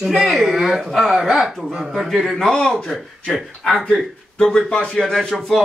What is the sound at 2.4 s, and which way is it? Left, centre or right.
A man's voice, centre.